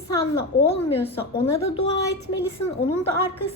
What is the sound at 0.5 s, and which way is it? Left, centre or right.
Speech, left.